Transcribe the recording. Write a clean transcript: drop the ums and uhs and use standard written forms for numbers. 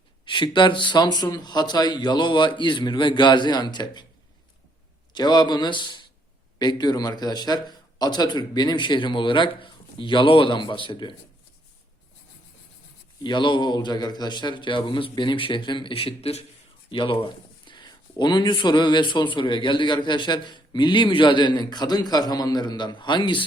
Şıklar Samsun, Hatay, Yalova, İzmir ve Gaziantep. Cevabınız bekliyorum arkadaşlar. Atatürk benim şehrim olarak Yalova'dan bahsediyor. Yalova olacak arkadaşlar. Cevabımız benim şehrim eşittir Yalova. 10. soru ve son soruya geldik arkadaşlar. Milli mücadelenin kadın kahramanlarından hangisi